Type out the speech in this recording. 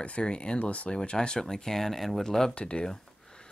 Theory endlessly, which I certainly can and would love to do.